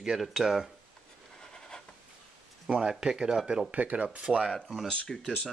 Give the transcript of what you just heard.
Get it, when I pick it up, it'll pick it up flat. I'm going to scoot this